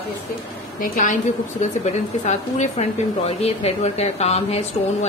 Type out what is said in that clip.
इसके नेकलाइन पे खूबसूरत से बटन के साथ पूरे फ्रंट पे एम्ब्रॉयडरी है, थ्रेड वर्क का काम है, स्टोन।